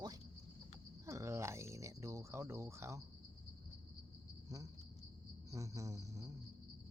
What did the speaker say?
อะไรเนี่ย ดูเขาดูเขา อือหือ